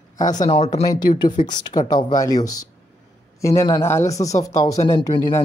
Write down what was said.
as an alternative to fixed cutoff values. In an analysis of 1029